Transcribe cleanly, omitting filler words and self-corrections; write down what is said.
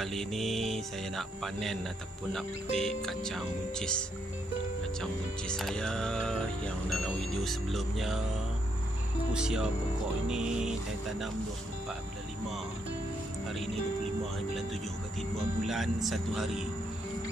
Kali ini saya nak panen ataupun nak petik kacang buncis. Kacang buncis saya yang dalam video sebelumnya, usia pokok ini saya tanam 24 bulan 5. Hari ini 25 bulan 7, berarti 2 bulan 1 hari.